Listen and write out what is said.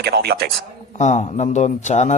Get all the updates. ಹಾಂ, ನಮ್ಮದು ಒಂದು ಚಾನಲ್.